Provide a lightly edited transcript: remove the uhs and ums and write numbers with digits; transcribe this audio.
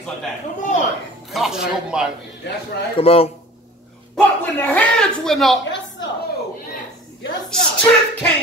Are down. Come on. Gosh almighty. That's right. Come on. But when the hands went up, Yes, sir. Yes, sir. Strength came.